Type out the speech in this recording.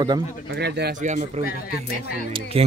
También. De la ciudad me pregunta, ¿qué es eso? ¿Quién?